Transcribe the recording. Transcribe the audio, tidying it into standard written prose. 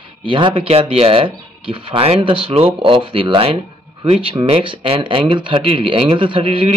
यहाँ पे क्या दिया है कि find the slope of the line which makes an angle 30 degree। Angle तो 30 डिग्री।